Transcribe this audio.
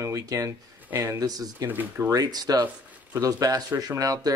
Weekend, and this is going to be great stuff for those bass fishermen out there.